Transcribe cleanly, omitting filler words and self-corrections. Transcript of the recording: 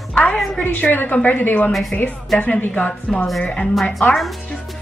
I am pretty sure that compared to day one, my face definitely got smaller and my arms just